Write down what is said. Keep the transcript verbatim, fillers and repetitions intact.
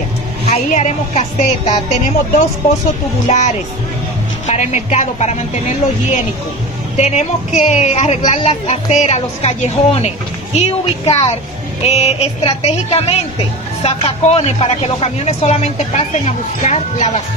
Ahí le haremos caseta. Tenemos dos pozos tubulares para el mercado, para mantenerlo higiénico. Tenemos que arreglar las aceras, los callejones y ubicar eh, estratégicamente zafacones para que los camiones solamente pasen a buscar la basura.